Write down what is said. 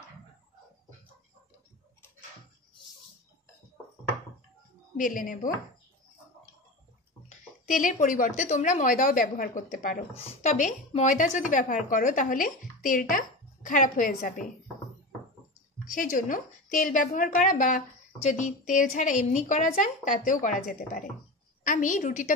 বেলে নেব। তেলের পরিবর্তে তোমরা ময়দাও ব্যবহার করতে পারো, তবে ময়দা যদি ব্যবহার করো তাহলে তেলটা খারাপ হয়ে যাবে, সেই জন্য তেল ব্যবহার করা বা যদি তেল ছাড়া এমনি করা যায় তাতেও করা যেতে পারে। আমি রুটিটা